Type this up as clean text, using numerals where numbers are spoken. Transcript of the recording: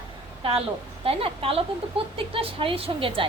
কালো, তাই না? কালো কিন্তু প্রত্যেকটা শাড়ির সঙ্গে যায়।